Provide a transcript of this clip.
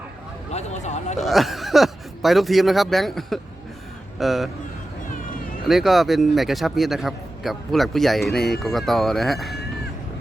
ร้อยสโมสรร้อยสโมสร ไปทุกทีมนะครับแบงค์ เออ อันนี้ก็เป็นแมตช์กระชับมิตรนะครับ กับผู้หลักผู้ใหญ่ในกกตนะฮะ